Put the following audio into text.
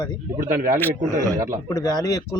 ఇప్పుడు దాని వాల్యూ ఎక్కువ ఉంటుంది కదా అట్లా. ఇప్పుడు వాల్యూ ఎక్కువ.